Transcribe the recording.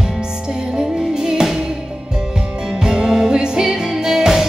I'm standing here, and you're with him there.